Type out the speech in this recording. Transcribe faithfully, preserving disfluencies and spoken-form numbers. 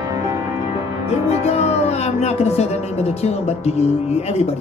Here we go. I'm not gonna say the name of the tune, but do you, you everybody.